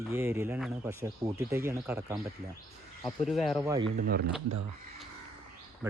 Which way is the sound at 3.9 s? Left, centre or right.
Right.